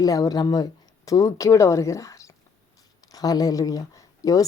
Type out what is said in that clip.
அவர் நம்மை தூக்கிவிட வருகிறார். ஹல்லேலூயா.